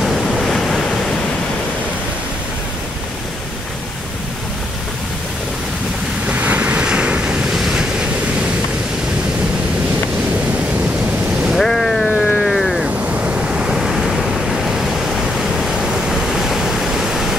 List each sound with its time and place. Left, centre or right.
0.0 s waves: centre
6.2 s waves: right
6.8 s waves: centre
7.5 s waves: centre
11.5 s boat: centre
12.4 s waves: centre
13.0 s waves: right
13.7 s waves: centre
15.6 s pink noise: centre